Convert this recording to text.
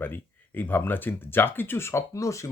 পারি, এই ভাবনা চিন্তা, যা কিছু স্বপ্ন।